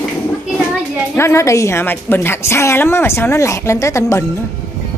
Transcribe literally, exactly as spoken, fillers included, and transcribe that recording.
Nó nó đi hả mà Bình Thạnh xa lắm á, mà sao nó lạc lên tới Tân Bình á.